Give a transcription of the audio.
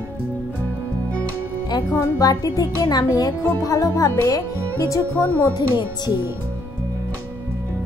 এখন বাটি থেকে নামিয়ে খুব ভালোভাবে কিছুক্ষণ মথে নিচ্ছি।